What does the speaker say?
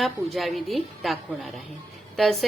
पूजाविधी दाखवणार आहे. तसे.